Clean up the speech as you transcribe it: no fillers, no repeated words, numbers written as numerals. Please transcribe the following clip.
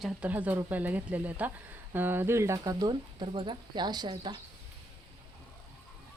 75,000 रुपयाला घेतलेले आता 1.5 टाका दोन. तर बघा, हे अशा आहेत.